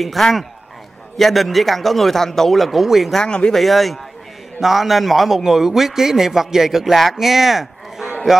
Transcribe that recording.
Thăng. Gia đình chỉ cần có người thành tựu là cửu huyền thăng rồi quý vị ơi. Nó nên mỗi một người quyết chí niệm Phật về cực lạc nghe. Rồi.